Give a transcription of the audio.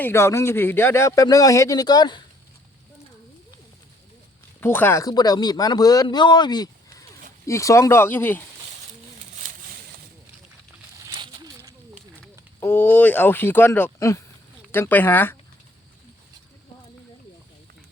อีกดอกหนึงอยู่พี่เดี๋ยวแป๊บนึงเอาเห็ดอยู่นี่ก่อน ผู้ขาคือบ่ได้เอามีดมานะเพิ่นโอ้ยพี่ อีกสองดอกอยู่พี่ โอ้ยเอาพี่ก้อนดอกจังไปหา